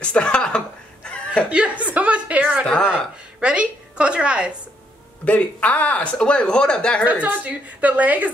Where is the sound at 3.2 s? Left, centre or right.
Centre.